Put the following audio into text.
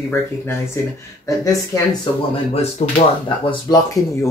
Recognizing that this Cancer woman was the one that was blocking you.